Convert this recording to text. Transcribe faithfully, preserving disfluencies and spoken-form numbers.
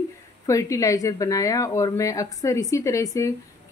Fertiliser बनाया और मैं अक्सर इसी तरह से।